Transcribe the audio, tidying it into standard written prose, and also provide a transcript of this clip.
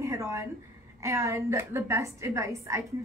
Hit on, and the best advice I can